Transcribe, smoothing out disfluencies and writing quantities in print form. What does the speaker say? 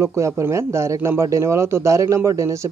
लोग को यहाँ पर मैं डायरेक्ट नंबर देने वाला हूँ। तो डायरेक्ट नंबर देने से।